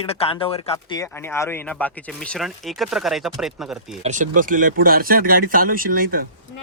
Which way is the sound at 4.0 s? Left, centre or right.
Right.